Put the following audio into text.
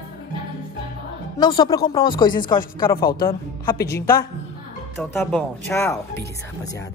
Não, só pra comprar umas coisinhas que eu acho que ficaram faltando. Rapidinho, tá? Então tá bom, tchau. Beleza, rapaziada.